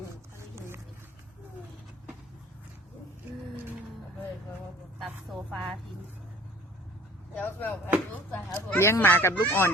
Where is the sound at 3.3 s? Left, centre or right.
Right.